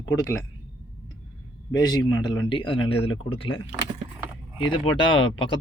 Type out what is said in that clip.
கொடுக்கல. Basic model வண்டி, அதனால் இதில் கொடுக்கல. இது போட்டால் பக்கத்தில்.